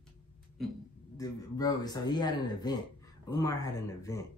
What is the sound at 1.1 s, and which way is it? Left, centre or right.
Speech, centre.